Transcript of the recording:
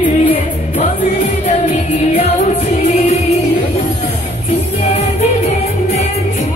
夜，往日的蜜柔情。今年的年年。